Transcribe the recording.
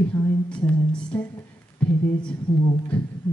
Behind, turn, step, pivot, walk.